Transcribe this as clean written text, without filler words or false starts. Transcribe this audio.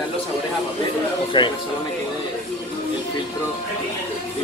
Los sabores a papel, Ok. Solo me quede el filtro.